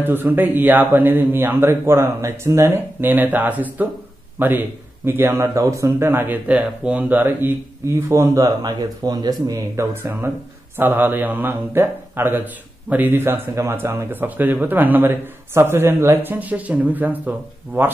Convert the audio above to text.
చూసుకుంటే ఈ యాప్ అనేది మీ అందరికి కూడా నచ్చిందని నేనైతే ఆశిస్తూ, మరి మీకు ఏమన్నా డౌట్స్ ఉంటే నాకైతే ఫోన్ ద్వారా ఈ ఫోన్ ద్వారా నాకైతే ఫోన్ చేసి మీ డౌట్స్ ఏమన్నా సలహాలు ఏమన్నా ఉంటే అడగచ్చు. మరి ఇది ఫ్రెండ్స్, ఇంకా మా ఛానల్కి సబ్స్క్రైబ్ చేయకపోతే వెంటనే మరి సబ్స్క్రైబ్ చేయండి, లైక్ చేయండి, షేర్ చేయండి మీ ఫ్రెండ్స్తో.